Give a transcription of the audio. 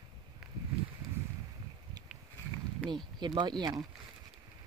นี่ เห็นบ่ อีหยัง